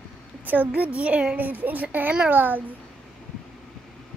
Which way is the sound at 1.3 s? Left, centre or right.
Right.